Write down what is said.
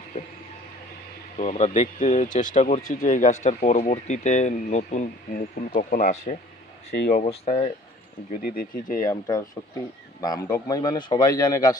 তো আমরা দেখতে চেষ্টা করছি যে এই গাছটার পরবর্তীতে নতুন মুকুল কখন আসে। সেই অবস্থায় যদি দেখি যে এই আমটা সত্যি নামডকমাই, মানে সবাই জানে গাছ।